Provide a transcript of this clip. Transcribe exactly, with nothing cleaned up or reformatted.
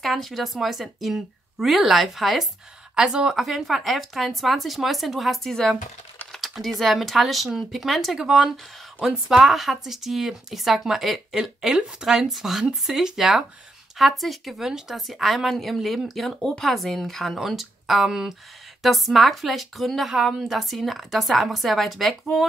Gar nicht, wie das Mäuschen in Real Life heißt. Also auf jeden Fall elf dreiundzwanzig. Mäuschen, du hast diese, diese metallischen Pigmente gewonnen. Und zwar hat sich die, ich sag mal, elf dreiundzwanzig, ja, hat sich gewünscht, dass sie einmal in ihrem Leben ihren Opa sehen kann. Und ähm, das mag vielleicht Gründe haben, dass sie ihn, dass er einfach sehr weit weg wohnt.